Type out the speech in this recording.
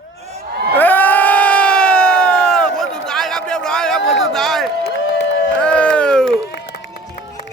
เออคนสุดท้ายครับเรียบร้อยครับคนสุดท้าย เออ